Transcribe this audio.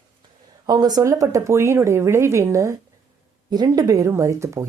அவங்க சொல்லப்பட்ட பொய்யினுடைய விளைவு என்ன? இரண்டு பேரும் மரித்து போய்.